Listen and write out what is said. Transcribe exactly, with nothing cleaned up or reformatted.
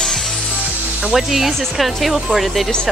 And what do you use this kind of table for? Did they just tell